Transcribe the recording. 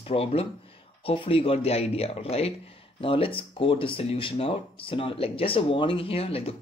Problem. Hopefully you got the idea. All right, now let's code the solution out. So now, like, just a warning here, like the